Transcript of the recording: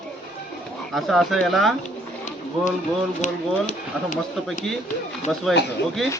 असं असं याला गोल गोल गोल गोल असं मस्तपैकी बसवायचं. ओके.